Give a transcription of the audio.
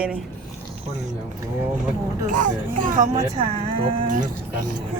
นี่ คนอย่างโอ้ มัน โอ้ดูสิเขามาช้า ตกมึกกัน